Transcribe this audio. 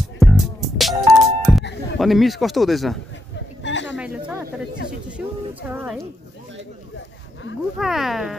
अनि मिस कस्तो हुँदैछ? एकदम रमाइलो छ, तर चिसो चिसो छ है। गुफा।